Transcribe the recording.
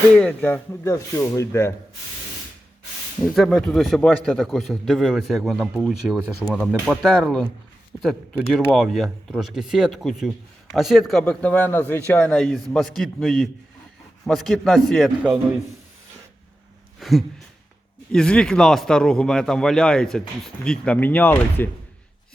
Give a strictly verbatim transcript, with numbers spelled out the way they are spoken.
Для, ну, для всього йде. І це ми тут ось, бачите, так ось дивилися, як воно там вийшло, що воно там не потерло. Це одірвав я трошки сітку цю. А сітка обикновенна, звичайна, із москітної, москітна сітка, ну, із, із вікна старого у мене там валяється, вікна міняли ці.